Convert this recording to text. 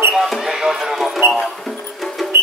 左側車両通します。